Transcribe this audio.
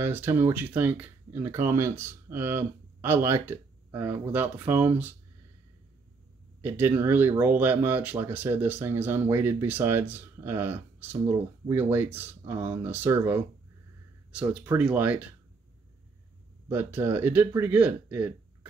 Guys, tell me what you think in the comments. I liked it. Without the foams, it didn't really roll that much. Like I said, this thing is unweighted besides some little wheel weights on the servo. So it's pretty light, but it did pretty good. It